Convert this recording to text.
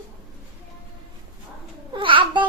Nggak ada.